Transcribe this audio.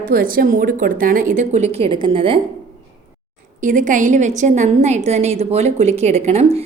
വെച്ച് മൂടിക്കൊടുത്താണ് ഇത് കുലുക്കിയെടുക്കുന്നത്. ഇത് കയ്യിൽ വെച്ച് നന്നായിട്ട് തന്നെ ഇതുപോലെ കുലുക്കിയെടുക്കണം.